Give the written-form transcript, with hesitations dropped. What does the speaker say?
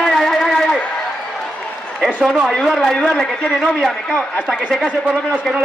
Ay, ay, ay, ay, ay! Eso no, ayudarle, ayudarle, que tiene novia, me cago. Hasta que se case por lo menos que no le